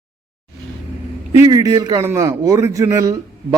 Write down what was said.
ഈ വീഡിയോയിൽ കാണുന്ന ഒറിജിനൽ.